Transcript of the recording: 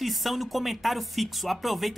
Descrição e no comentário fixo. Aproveita.